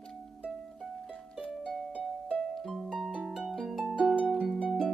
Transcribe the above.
(no speech)